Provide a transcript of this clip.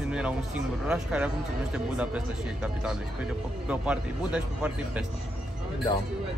Nu era un singur oraș care acum se numește Budapesta și e capitală. Și pe o parte e Buda și pe o parte e Pesta. Da.